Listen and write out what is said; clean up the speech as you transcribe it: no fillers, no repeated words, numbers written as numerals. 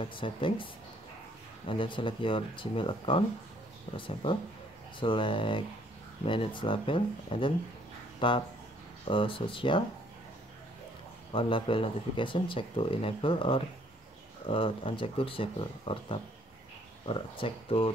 Settings, and then select your Gmail account. For example, select manage label and then tap social. On label notification, check to enable or uncheck to disable, or tap or check to.